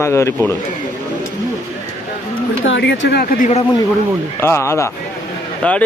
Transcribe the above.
കയറി പോണ്. താടി വെച്ച കാക്ക ഇവിടെ മുന്നിൽ കൂടി പോകുന്നുണ്ട്. ആ, അതാ താടി.